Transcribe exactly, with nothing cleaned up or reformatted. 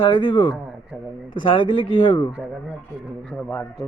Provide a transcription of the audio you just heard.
ছাড়ি দিব? হ্যাঁ। তো ছাড়ি দিলে কি হবে? টাকা।